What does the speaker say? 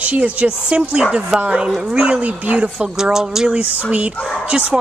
She is just simply divine, really beautiful girl, really sweet. Just